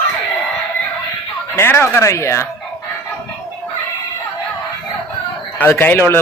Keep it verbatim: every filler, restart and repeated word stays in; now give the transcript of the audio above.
நேரா உட்கார ஐயா. அது கையில் உள்ள.